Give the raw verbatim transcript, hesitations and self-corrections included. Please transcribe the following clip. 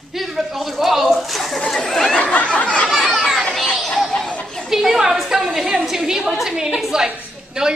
Uh-oh. He knew I was coming to him too. He looked at me and he's like, no,